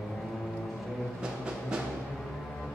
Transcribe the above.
(no speech)